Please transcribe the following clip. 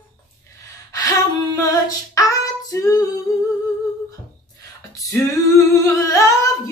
How much I do love.